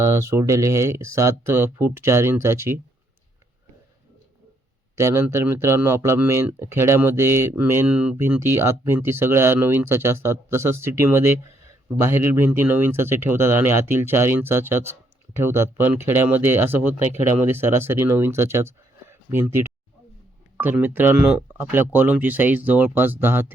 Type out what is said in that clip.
सोडलेली आहे 7 फूट 4 इंचाची. त्यानंतर मित्रांनो, आपला मेन खेड्यामध्ये मेन भिंती, आत भिंती सगळ्या 9 इंचाच्या असतात. तसंच सिटीमध्ये बाहेरील भिंती 9 इंचाचे ठेवतात आणि आतील 4 इंचाच्याच ठेवतात. पण खेड्यामध्ये असं होत नाही. खेड्यामध्ये सरासरी 9 इंचाच्याच भिंती. तर मित्रांनो, आपल्या कॉलमची साईज जवळपास 10 ते